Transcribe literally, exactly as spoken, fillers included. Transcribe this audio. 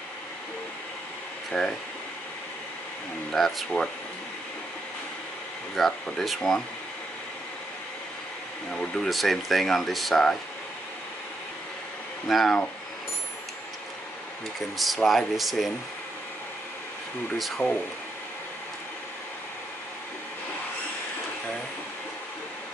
Okay, and that's what we got for this one. Now we'll do the same thing on this side. Now we can slide this in through this hole. Okay.